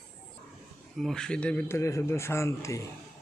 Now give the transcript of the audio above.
মসজিদের ভিতরে শুধু শান্তি।